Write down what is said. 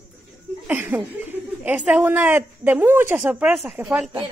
Esta es una de muchas sorpresas que faltan.